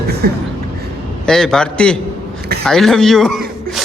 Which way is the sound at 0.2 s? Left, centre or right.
Right.